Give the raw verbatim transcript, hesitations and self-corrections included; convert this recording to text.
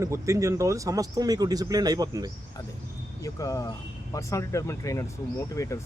గుర్తించిన రోజు సమస్తం మీకు డిసిప్లిన్ అయిపోతుంది. అదే ఈ యొక్క personality development trainers, motivators.